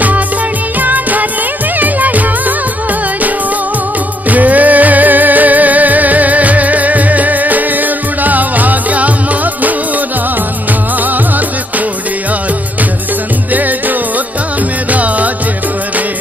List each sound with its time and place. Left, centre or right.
0.7 s music: right
4.3 s music: right
13.5 s music: right